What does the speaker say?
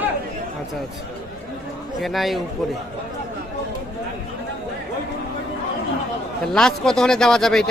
আচ্ছা আচ্ছা, কেনাই উপরে। লাস্ট কত হলে দেওয়া যাবে এটা?